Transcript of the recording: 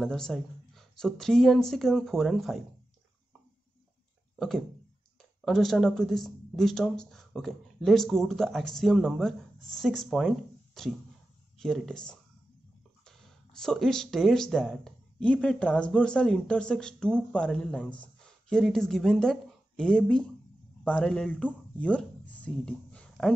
Another side. So 3 and 6 and 4 and 5. Okay, understand up to these terms? Okay, let's go to the axiom number 6.3. Here it is. So it states that if a transversal intersects two parallel lines, here it is given that AB parallel to your CD and